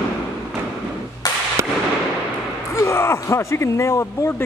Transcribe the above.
Gosh, you can nail a board.